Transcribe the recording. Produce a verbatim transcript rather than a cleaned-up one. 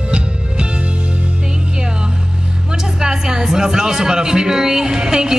Thank you. Muchas gracias. Un aplauso para Phoebe Phoebe. Murray. Thank you.